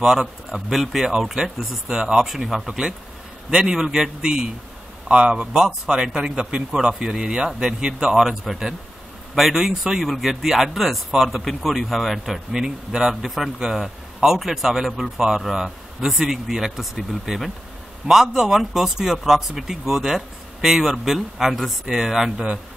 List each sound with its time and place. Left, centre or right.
0.5 s a man's voice: centre; by 5.5 s right
5.5 s a man's voice: centre